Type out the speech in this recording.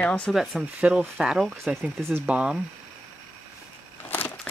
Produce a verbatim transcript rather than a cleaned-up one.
I also got some Fiddle Faddle because I think this is bomb.